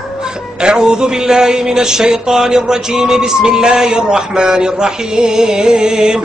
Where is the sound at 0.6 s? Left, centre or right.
Right.